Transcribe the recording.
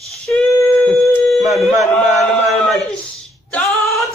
Mano, mano, mano, mano, mano.